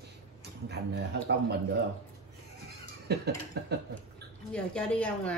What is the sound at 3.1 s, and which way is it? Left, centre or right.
Speech, right.